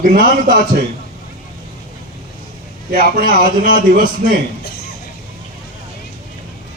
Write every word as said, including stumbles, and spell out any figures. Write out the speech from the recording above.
અજ્ઞાનતા છે કે આપણે આજના દિવસને.